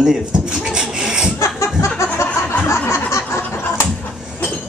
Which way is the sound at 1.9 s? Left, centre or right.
Left.